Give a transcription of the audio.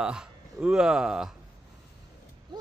うわ。